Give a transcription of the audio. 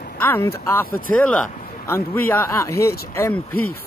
And Arthur Taylor. And we are at HMP.